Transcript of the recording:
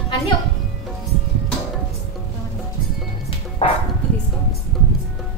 అన్నీ తీసుకో.